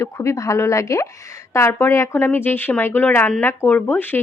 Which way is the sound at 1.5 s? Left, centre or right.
Left.